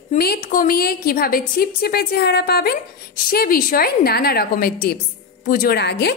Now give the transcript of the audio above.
মেদ কমিয়ে কিভাবে ছিপছিপে চেহারা পাবেন সে বিষয়ে নানা রকমের টিপস। পুজোর আগে।